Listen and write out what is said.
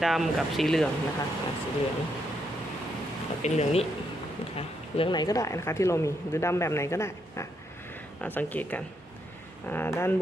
ดำกับสีเหลืองนะคะสีเหลือง เป็นเหลืองนี้นะคะเหลืองไหนก็ได้นะคะ ที่เรามีหรือดำแบบไหนก็ได้ สังเกตกัน ด้าน